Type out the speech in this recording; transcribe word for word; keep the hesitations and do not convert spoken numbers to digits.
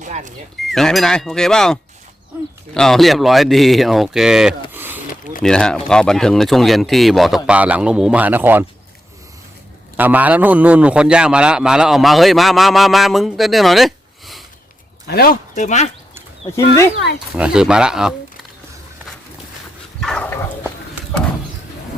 เป็นไงพี่นายโอเคเปล่า อ้าวเรียบร้อยดีโอเค นี่นะฮะก็บันเทิงในช่วงเย็นที่บ่อตกปลาหลังโรงหมูมหานคร เอามาแล้วนู่นนู่นคนย่างมาแล้วมาแล้วเอามาเฮ้ยมามามามามึงเต้นหน่อยดิ มาเร็วตื่นมา มาชิมดิ อ่ะสืบมาละเอา